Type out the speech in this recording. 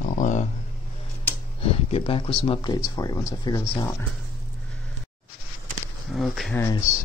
I'll get back with some updates for you once I figure this out. Okay, so.